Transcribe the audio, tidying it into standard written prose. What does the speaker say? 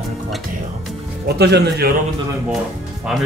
않을 것 같아요. 어떠셨는지 여러분들은 뭐 마음에